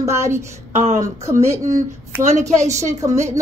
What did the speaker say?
Somebody committing fornication, committing